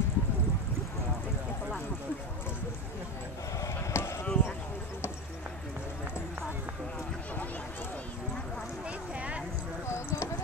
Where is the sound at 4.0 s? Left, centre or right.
Left.